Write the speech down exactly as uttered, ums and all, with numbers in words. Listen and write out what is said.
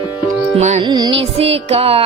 ಮನ್ನಿಸಿ.